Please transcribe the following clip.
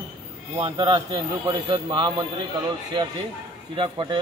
હું આંતરરાષ્ટ્રીય હિન્દુ પરિષદ મહામંત્રી કલોલ શહેરથી ચિરાગ પટેલ.